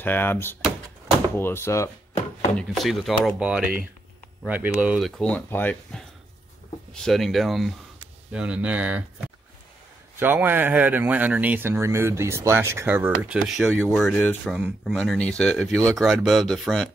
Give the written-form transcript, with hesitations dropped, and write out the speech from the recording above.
Tabs, pull this up, and you can see the throttle body right below the coolant pipe setting down in there. So I went ahead and went underneath and removed the splash cover to show you where it is from underneath it. If you look right above the front